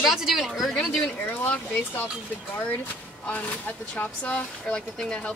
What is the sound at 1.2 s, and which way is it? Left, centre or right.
Speech, left.